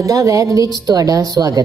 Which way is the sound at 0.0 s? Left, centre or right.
Right.